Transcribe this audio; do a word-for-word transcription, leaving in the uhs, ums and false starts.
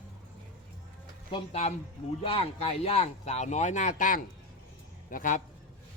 ส้มตำหมูย่างไก่ย่างสาวน้อยหน้าตั้ง นะครับ